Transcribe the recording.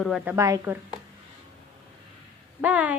करू आता, बाय कर, बाय.